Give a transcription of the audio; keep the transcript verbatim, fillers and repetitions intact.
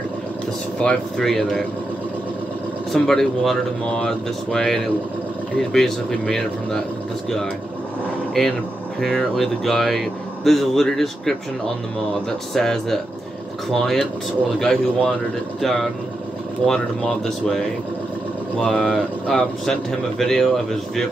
This five three in it. Somebody wanted a mod this way, and it, he basically made it from that this guy. And apparently the guy, there's a little description on the mod that says that the client, or the guy who wanted it done, wanted a mod this way, uh, um, sent him a video of his vehicle.